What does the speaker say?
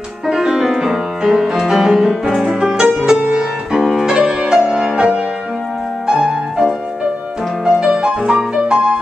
(no speech)